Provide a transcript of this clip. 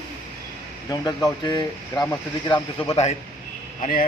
दौंडज गावचे ग्रामस्थ देखील आमच्यासोबत आहेत आणि.